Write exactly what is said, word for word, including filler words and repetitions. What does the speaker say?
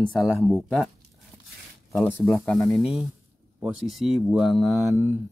Salah buka. Kalau sebelah kanan ini posisi buangan.